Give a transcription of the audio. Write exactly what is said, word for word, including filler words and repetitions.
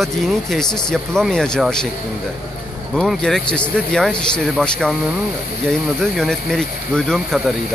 Dini tesis yapılamayacağı şeklinde. Bunun gerekçesi de Diyanet İşleri Başkanlığı'nın yayınladığı yönetmelik duyduğum kadarıyla.